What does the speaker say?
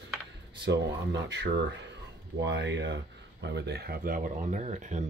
So I'm not sure why would they have that one on there. And